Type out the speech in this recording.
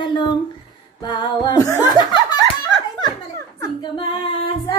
Talong, bawang. Ay, mali. Singkamas.